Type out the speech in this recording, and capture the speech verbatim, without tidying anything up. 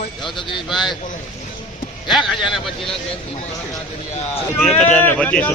જાઓ તો ગિરીશભાઈ, એક હજાર ને પચીસ લાખ. એક હજાર ને પચીસ.